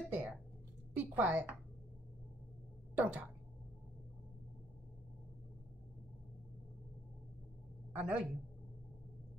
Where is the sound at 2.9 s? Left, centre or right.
Centre.